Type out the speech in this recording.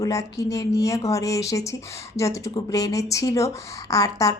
কিনে নিয়ে ঘরে এসেছি, যতটুকু ব্রেনে ছিল। আর তার।